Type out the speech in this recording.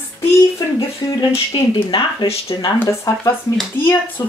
Tiefen Gefühlen stehen die Nachrichten an. Das hat was mit dir zu